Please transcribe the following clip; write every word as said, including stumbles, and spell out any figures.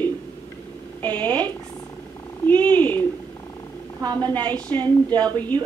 X, U. Combination W.